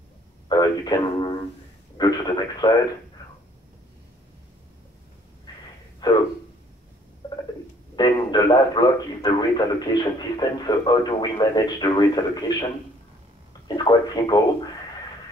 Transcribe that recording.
You can go to the next slide. So then the last block is the rate allocation system. So how do we manage the rate allocation? It's quite simple.